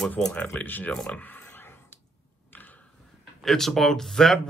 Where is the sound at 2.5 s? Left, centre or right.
Centre.